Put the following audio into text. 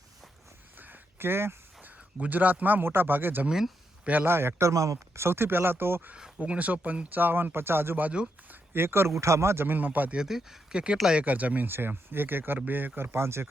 કે ગુજરાતમાં મોટા ભાગે જમીન પહેલાં હેક્ટરમાં, સૌથી પહેલાં તો 1955-50 આજુબાજુ એકર ગુઠામાં જમીન મપાતી હતી કે કેટલા એકર જમીન છે, 1 acre, 2 acre, 5 acre.